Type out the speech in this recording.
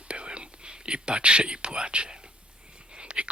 Byłem i patrzę i płaczę. I